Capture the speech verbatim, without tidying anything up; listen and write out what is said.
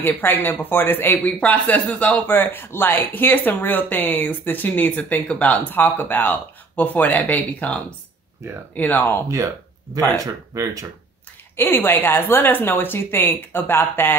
Get pregnant before this eight week process is over. Like, here's some real things that you need to think about and talk about before that baby comes. Yeah. You know? Yeah. Very But, true. Very true. Anyway, guys, let us know what you think about that.